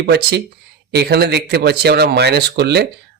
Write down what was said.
পাচ্ছি? এখানে দেখতে পাচ্ছি আমরা মাইনাস করলে।